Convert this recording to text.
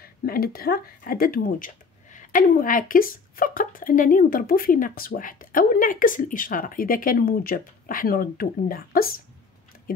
معناتها عدد موجب. المعاكس فقط أنني نضربه في ناقص واحد أو نعكس الإشارة، إذا كان موجب راح نردو ناقص.